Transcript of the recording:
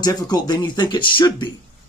Difficult than you think it should be.